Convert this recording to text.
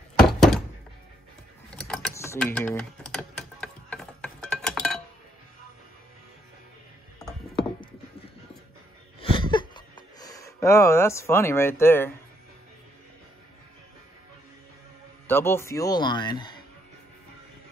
Let's see here. Oh, that's funny right there. Double fuel line.